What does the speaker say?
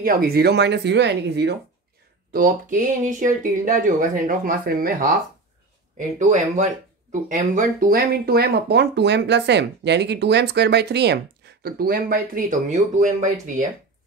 क्या होगी? 0 माइनस 0 यानी कि 0। तो अब के इनिशियल टिल्डा जो होगा centre of mass frame में half into m1 to m1 2m into m upon 2m plus m, यानी कि 2m square by 3m। तो 2m by 3, तो mu 2m by 3 है।